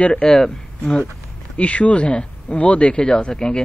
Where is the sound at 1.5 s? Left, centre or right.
Left.